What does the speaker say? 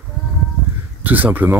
Tout simplement.